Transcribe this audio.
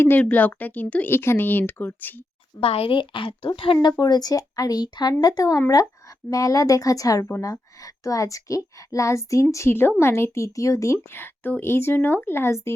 দিনের ব্লগটা কিন্তু এখানে এন্ড করছি। বাইরে এত ঠান্ডা পড়েছে, আর এই ঠান্ডাতেও আমরা মেলা দেখা ছাড়বো না। তো আজকে লাস্ট দিন ছিল, মানে তৃতীয় দিন, তো এই জন্য লাস্ট দিন।